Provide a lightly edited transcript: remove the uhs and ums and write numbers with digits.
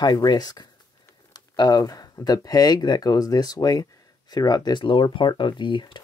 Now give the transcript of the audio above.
High risk of the peg that goes this way throughout this lower part of the